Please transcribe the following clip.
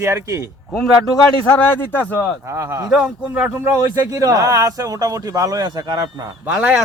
আর কি। কুমড়া ডুগাড়ি সারাই দিতাছ? হ্যাঁ। কিরম কুমড়া টুমড়া হইছে কিরম? না, আছে মোটামুটি ভালোই আছে, খারাপ না। ভালাই।